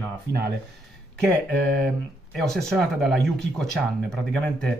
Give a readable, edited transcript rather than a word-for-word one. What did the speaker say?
Finale, che è ossessionata dalla Yukiko-chan, praticamente.